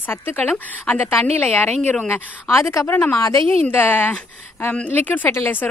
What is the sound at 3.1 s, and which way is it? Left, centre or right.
A woman's voice, left.